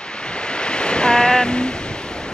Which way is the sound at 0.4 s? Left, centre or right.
Left.